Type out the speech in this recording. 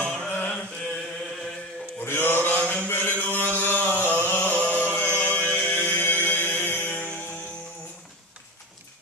ܡܪܝܐ ܪܚܡ ܒܠ.